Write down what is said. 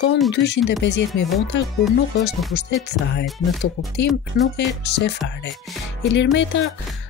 250.000 vota kur nuk është në pushtet thahet. Në këtë kuptim nuk e sheh fare. Ilir Meta.